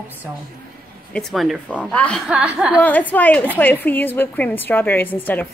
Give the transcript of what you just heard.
So. It's wonderful. Well, that's why if we use whipped cream and strawberries instead of